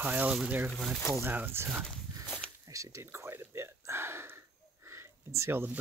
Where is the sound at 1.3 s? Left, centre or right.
Right.